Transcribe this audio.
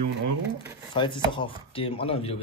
Euro. Falls ihr es auch auf dem anderen Video